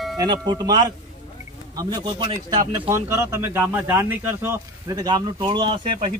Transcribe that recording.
એના ફૂટમાર્ક. અમને કોઈ પણ એક સ્ટાફને ફોન કરો, તમે ગામમાં જાણ નહીં કરશો, નહીં તો ગામનું ટોળું આવશે પછી.